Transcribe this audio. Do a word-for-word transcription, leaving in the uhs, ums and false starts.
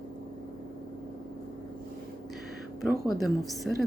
Проходимо всередину.